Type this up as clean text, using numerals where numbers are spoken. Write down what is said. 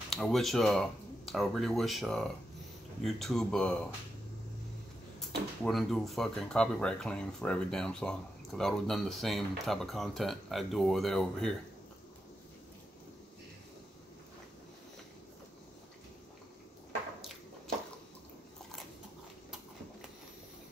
I really wish YouTube wouldn't do fucking copyright claims for every damn song, because I would have done the same type of content I do over there over here.